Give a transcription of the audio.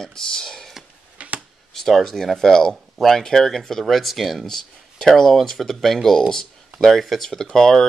Stars of the NFL. Ryan Kerrigan for the Redskins. Terrell Owens for the Bengals. Larry Fitz for the Cards.